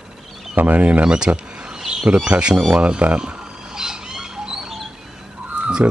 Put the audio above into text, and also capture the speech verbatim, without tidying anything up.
I'm only an amateur, but a passionate one at that. So.